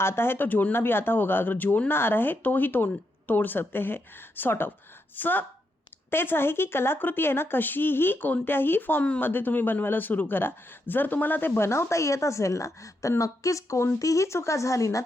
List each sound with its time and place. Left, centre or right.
0.0 s speech: left